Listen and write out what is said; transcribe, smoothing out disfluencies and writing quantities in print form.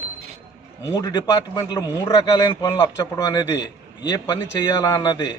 3 డిపార్ట్మెంట్లు 3 రకాలైన పనులు అప్పచెప్పడం అనేది ఏ పని చేయాలా అన్నది.